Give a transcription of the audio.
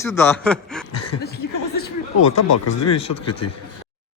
Сюда. О, табакос, диви, ще відкритий.